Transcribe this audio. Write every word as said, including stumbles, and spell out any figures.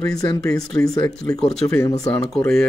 And pastries actually കുറച്ച് famous ആണ് കുറേ.